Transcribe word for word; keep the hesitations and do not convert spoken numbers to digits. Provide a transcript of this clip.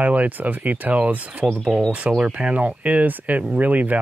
Highlights of Eatel's foldable solar panel is it really values.